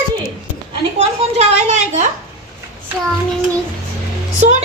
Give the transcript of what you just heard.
आणि कोण कोण जेवायला आहे ग? सोनी. सोनी.